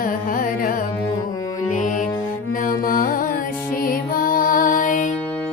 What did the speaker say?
हर भोले नमः शिवाय।